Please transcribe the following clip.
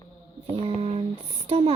Więc to ma.